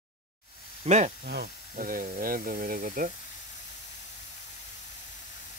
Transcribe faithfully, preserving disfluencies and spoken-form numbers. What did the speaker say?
मैं? हाँ। अरे रहने दो मेरे को तो।